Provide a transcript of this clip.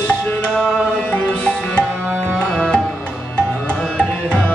Krishna Krishna, Hare.